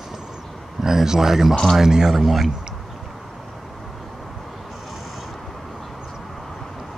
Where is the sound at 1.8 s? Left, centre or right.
Centre.